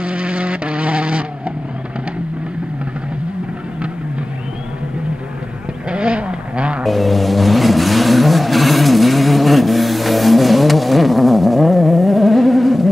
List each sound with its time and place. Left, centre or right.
0.0 s vehicle: right
5.9 s vehicle: right
6.8 s vehicle: centre